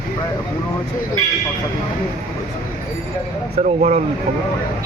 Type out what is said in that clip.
প্রায় মনে হয়েছে যে শর্ট সার্কিট হয়েছে। স্যার, ওভারঅল খবর?